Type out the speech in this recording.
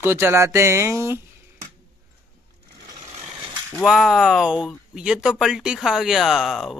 को चलाते हैं। वाह, ये तो पलटी खा गया।